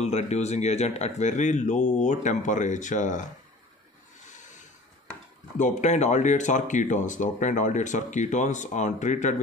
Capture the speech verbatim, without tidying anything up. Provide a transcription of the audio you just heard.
Reducing agent at very low temperature. The obtained aldehydes are ketones. The obtained aldehydes are ketones on treated.